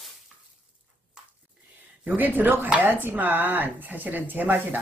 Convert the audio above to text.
요게 들어가야지만 사실은 제 맛이.